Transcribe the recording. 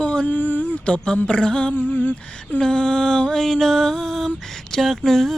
นตกพรำพรำหนาวไอ้น้ำจากเหนื